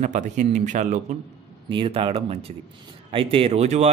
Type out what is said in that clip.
15 నిమిషాల్లోపు నీరు తాగడం మంచిది. అయితే రోజువారీ.